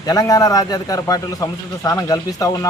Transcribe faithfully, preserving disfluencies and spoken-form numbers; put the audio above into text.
తెలంగాణ రాజ్యాధికార పార్టీలో సముచిత స్థానం కల్పిస్తూ ఉన్నాం.